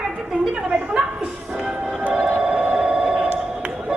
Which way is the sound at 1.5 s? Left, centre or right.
Right.